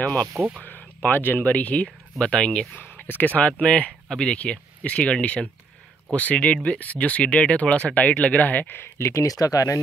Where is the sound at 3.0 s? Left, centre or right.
Left.